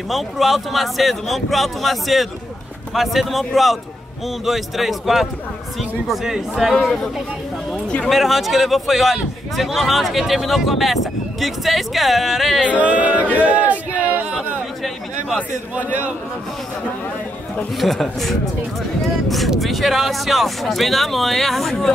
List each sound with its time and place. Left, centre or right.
0.1 s a man's voice: centre
6.8 s speech: centre
8.1 s a man's voice: centre
12.8 s speech: right
13.4 s crowd: right
17.7 s a man's voice: centre